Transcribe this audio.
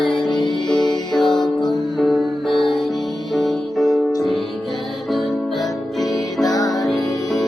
ఓ కుమ్మరి జగదుత్పత్తిదారి.